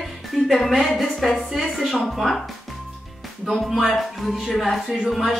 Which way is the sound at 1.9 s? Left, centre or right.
Centre.